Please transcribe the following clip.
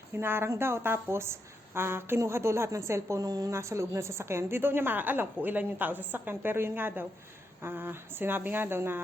Hinarang daw, tapos kinuha daw lahat ng cellphone nung nasa loob ng sasakyan. Di daw niya maalam kung ilan yung tao sa sasakyan, pero yun nga daw, sinabi nga daw na.